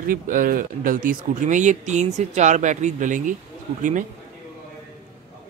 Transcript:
डलती है स्कूटरी में, ये 3 से 4 बैटरी डलेंगी स्कूटरी में।